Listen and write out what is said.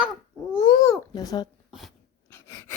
우. 여섯.